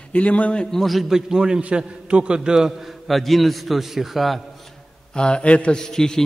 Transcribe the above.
Или мы, может быть, молимся только до 11 стиха, а этот стих и